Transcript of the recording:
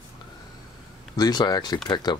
These I actually picked up